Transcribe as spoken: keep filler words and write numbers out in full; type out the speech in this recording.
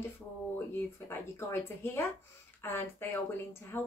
For you for that your guides are here and they are willing to help.